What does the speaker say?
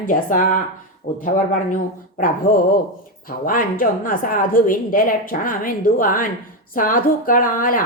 അഞ്ജസ. ഉദ്ധവർ പറഞ്ഞു, പ്രഭോ, ഭവാൻ ചൊന്ന സാധുവിന്റെ ലക്ഷണമെന്തുവാൻ? സാധുക്കളാൽ.